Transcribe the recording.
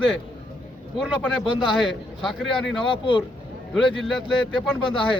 पूर्णपणे बंद आहे. साक्री आणि नवापूर धुळे जिल्ह्यातले ते पण बंद आहेत.